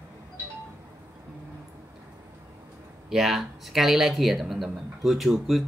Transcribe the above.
Ya, sekali lagi ya teman-teman, bojoku.